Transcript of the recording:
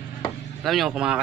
Alam nyo mga